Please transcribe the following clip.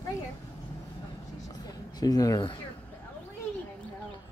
Right here. She's just sitting. She's in her. Your belly. I know.